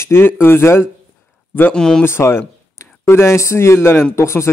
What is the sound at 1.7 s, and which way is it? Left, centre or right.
Speech, centre.